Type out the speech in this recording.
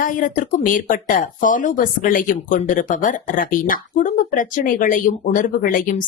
2000த்திற்கும் மேற்பட்ட ஃபாலோவர்ஸ்களையும் கொண்டிருப்பவர் ரவீனா. குடும்ப பிரச்சனைகளையும் உணர்வுகளையும்